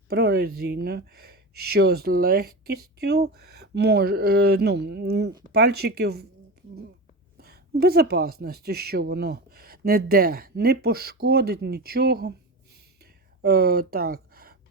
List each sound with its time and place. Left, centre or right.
0.1 s speech: right
7.3 s speech: right
13.4 s speech: right